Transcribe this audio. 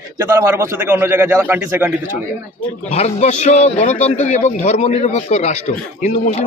যে তারা ভারতবর্ষ থেকে অন্য জায়গায় যারা কান্ট্রি সে কান্ট্রিতে চলে যায়। ভারতবর্ষ গণতান্ত্রিক এবং ধর্মনিরপেক্ষ রাষ্ট্র, হিন্দু মুসলিম।